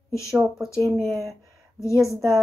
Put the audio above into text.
Еще по теме въезда.